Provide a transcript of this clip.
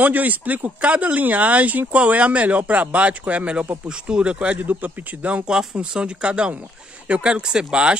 Onde eu explico cada linhagem, qual é a melhor para abate, qual é a melhor para postura, qual é a de dupla aptidão, qual a função de cada uma. Eu quero que você baixe.